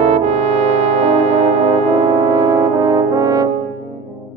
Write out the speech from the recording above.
(no speech)